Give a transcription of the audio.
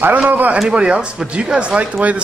I don't know about anybody else, but do you guys like the way the